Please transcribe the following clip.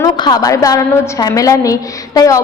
খাবার বানানোর ঝামেলা নেই, তাই।